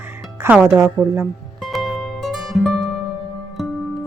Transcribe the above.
খাওয়া দাওয়া করলাম।